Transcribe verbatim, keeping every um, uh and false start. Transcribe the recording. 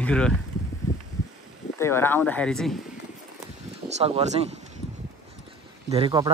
कुरो। त्यही भएर आउँदाखेरि चाहिँ सकभर चाहिँ धेरै कपडा।